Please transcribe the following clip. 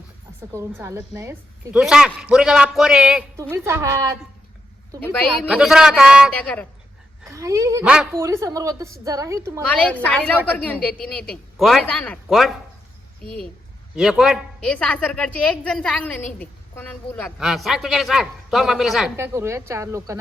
असं करून चालत नाहीस, ठीक आहे? तू सांग, पुरीचा बाप कोण आहे? तुम्हीच आहात, तुम्हीच आहात. बाई, मी का दुसरा होता? त्या घरात. काहीही मग? पोरी समोर होत जराही तुम्हाला मला एक साडी लवकर लाज वाटत नाही. घेऊन देते नाही ते. कोण? मी जाणार. कोण? ये. ये कोण? हे सासरकडचे एक जण चांगलं नाही ते, कोणाला बोलू आता. हा, सांग, तुझ्या सांग, तो मम्मीला सांग. आपण काय करूया, चार लोकांना.